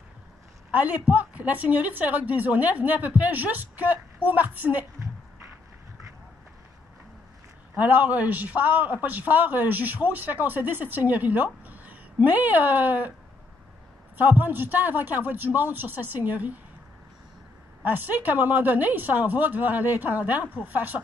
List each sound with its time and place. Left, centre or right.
0.7 s a man's voice: centre
7.7 s a man's voice: right
14.1 s a man's voice: right
17.8 s a man's voice: right